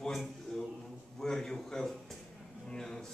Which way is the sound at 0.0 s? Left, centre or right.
Centre.